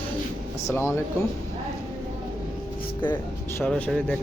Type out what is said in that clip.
আসসালামু আলাইকুম। আজকে সরাসরি।